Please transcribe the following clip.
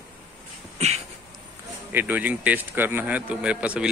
ये dosing test करना है तो मेरे पास अभी।